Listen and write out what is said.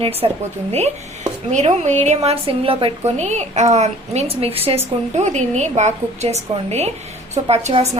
Minutes సరిపోతుంది. మీరు medium are సిమ్లో పెట్టుకొని మీన్స్ మిక్స్ చేసుకుంటూ దీన్ని బాగా కుక్ చేసుకోండి. సో పచ్చివాసన.